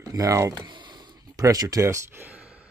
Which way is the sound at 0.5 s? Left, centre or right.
Right.